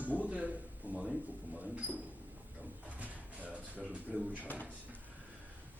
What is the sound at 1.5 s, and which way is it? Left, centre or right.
Speech, right.